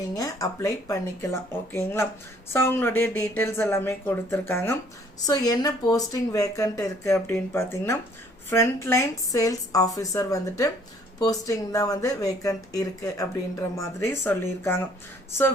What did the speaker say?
நீங்கள் அப்ளை பண்ணிக்கலாம், ஓகேங்களா? ஸோ அவங்களுடைய டீட்டெயில்ஸ் எல்லாமே கொடுத்துருக்காங்க. ஸோ என்ன போஸ்டிங் வேக்கண்ட் இருக்குது அப்படின்னு பார்த்தீங்கன்னா, front line sales officer வந்துட்டு போஸ்டிங் தான் வந்து வேக்கண்ட் இருக்குது அப்படின்ற மாதிரி சொல்லியிருக்காங்க. ஸோ